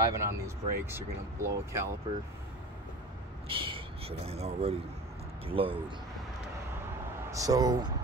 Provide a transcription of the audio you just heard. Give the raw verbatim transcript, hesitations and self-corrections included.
Driving on these brakes, you're gonna blow a caliper. Shit ain't already blowed. So.